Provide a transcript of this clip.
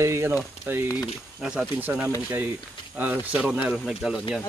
Kay nasa pinsan namin kay Sir Ronel Nagtalon yan.